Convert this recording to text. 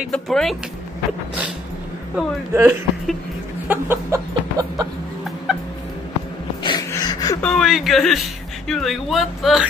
The prank? Oh my god. Oh my gosh. You're like, what the?